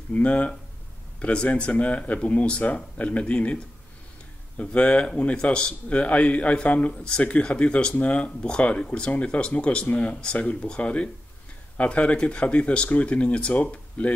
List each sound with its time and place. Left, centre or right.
0.1 s speech: left